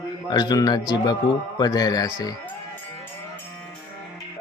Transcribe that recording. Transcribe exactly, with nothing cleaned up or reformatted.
અર્જુનનાથજી બાપુ પધાર્યા છે.